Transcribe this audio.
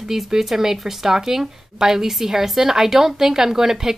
These Boots Are Made for Stalking by Lisi Harrison. I don't think I'm going to pick